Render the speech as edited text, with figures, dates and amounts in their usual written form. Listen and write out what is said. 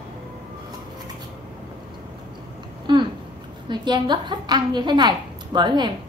Nguyệt Giang rất thích ăn như thế này, bởi vì.